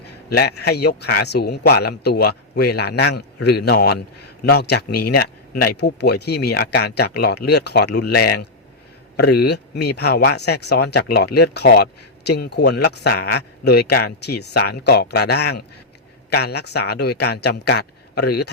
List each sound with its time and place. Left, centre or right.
0.0 s speech: left